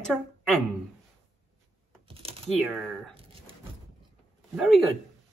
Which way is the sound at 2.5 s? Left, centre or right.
Centre.